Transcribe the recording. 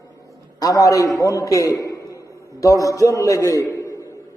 আমার এই বোনকে 10 জন লেগে।